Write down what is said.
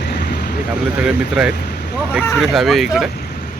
आपले सगळे मित्र आहेत. एक्सप्रेस हायवे इकडे.